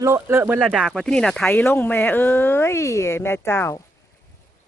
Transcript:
เลอะเลอะเบิดละดากมาที่นี่นะไถลงแม่เอ้ย แม่เจ้า